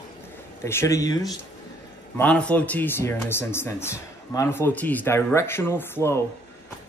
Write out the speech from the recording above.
They should have used monoflow tees here in this instance. Monoflow tees, directional flow.